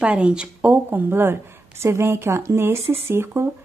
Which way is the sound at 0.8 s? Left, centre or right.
Right.